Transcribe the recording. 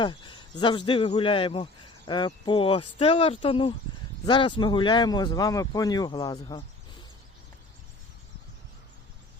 Завжди гуляємо по Стеллартону. Зараз ми гуляємо з вами по Нью-Глазго.